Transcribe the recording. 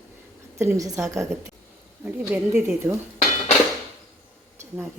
10 ನಿಮಿಷ ಸಾಕಾಗುತ್ತೆ. ನೋಡಿ, ಬೆಂದಿದೆ ಇದು ಚೆನ್ನಾಗಿ.